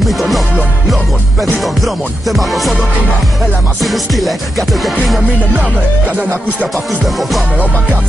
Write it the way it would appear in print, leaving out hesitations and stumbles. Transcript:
Των όπλων, λόγων, παιδί των δρόμων, θέμα προσόντων είμαι. Έλα μαζί μου σκύλε, κάτσε και κρίνε, μείνε να με. Κανένα πούστη από αυτούς δεν φοβάμαι, όπα.